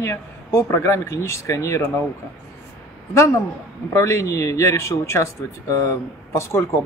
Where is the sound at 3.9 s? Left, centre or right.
Left.